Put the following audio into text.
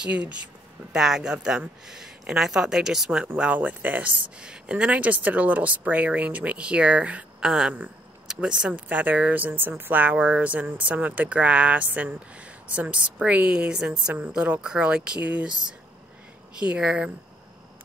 Huge bag of them, and I thought they just went well with this. And then I just did a little spray arrangement here with some feathers and some flowers and some of the grass and some sprays and some little curlicues here.